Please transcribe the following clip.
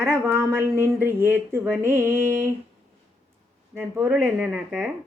மறவாமல் நின்று ஏத்துவனே. இதன் பொருள் என்னன்னாக்க,